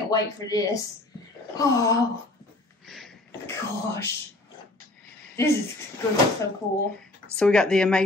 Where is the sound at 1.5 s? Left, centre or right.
Centre.